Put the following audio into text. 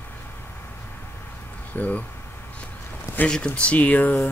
So, as you can see,